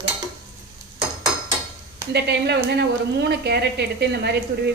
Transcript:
இந்த டைமில் வந்து நான் ஒரு 3 கேரட் எடுத்து இந்த மாதிரி துருவி.